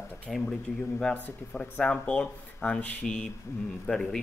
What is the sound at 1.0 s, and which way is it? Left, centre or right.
Speech, centre.